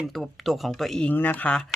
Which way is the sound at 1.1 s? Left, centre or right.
Left.